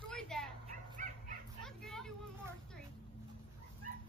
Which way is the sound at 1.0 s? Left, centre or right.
Right.